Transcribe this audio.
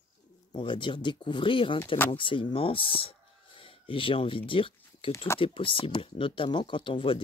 On va dire découvrir, hein, tellement que c'est immense. Et j'ai envie de dire que tout est possible, notamment quand on voit des